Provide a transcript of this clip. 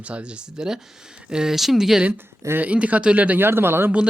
Sadece sizlere. Şimdi gelin indikatörlerden yardım alalım. Bunda